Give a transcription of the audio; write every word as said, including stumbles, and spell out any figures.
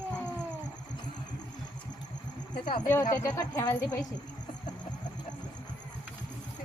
देव त्याच्याकडे ठेवायला ते पैसे.